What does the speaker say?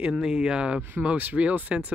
In the most real sense.